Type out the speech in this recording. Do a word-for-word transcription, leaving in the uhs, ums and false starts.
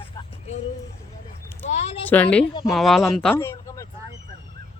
చూడండి మా వాళ్ళంతా.